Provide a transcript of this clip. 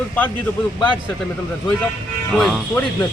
પાડી દીધું બધું બહાર છે, તમે તમને જોઈ જાઓ, કોઈ ચોરી જ નથી.